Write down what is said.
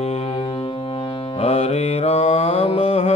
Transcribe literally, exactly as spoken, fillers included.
Hare Rama.